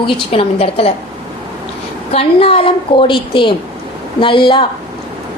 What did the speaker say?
ஊகிச்சுக்கணும் இந்த இடத்துல. கண்ணாலம் கோடித்து நல்லா.